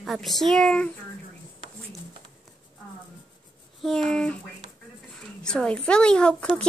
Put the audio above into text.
Up here. Here. So I really hope Cookie